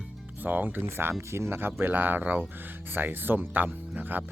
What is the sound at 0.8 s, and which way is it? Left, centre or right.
Speech, right.